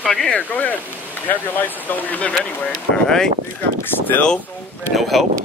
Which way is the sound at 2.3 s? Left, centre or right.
Centre.